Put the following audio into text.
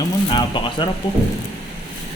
Naman, napakasarap po.